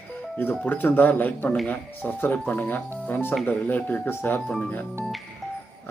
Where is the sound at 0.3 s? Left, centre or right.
Left.